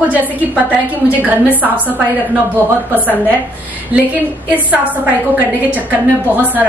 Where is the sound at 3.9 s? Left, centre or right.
Right.